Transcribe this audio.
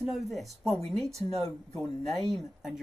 To know this? Well, we need to know your name and your